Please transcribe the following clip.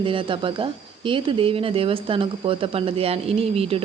ದಿನತಪಗ ಏತ್ ದೇವಿನ ದೇವಸ್ಥಾನಗ್ ಪೋತ ಪಂಡದ್ ಯಾನ್ ಇನಿ ವೀಡಿಯೋಡ್.